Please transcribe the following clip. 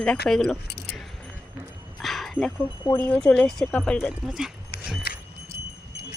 দেখো এগুলো, দেখো কড়িও চলে এসছে কাপাস গাছগুলোতে।